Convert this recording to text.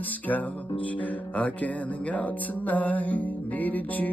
This couch, I can't hang out tonight. Needed you.